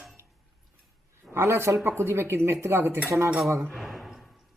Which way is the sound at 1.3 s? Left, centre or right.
Right.